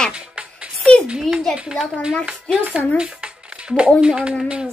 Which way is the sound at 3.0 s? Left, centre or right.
Right.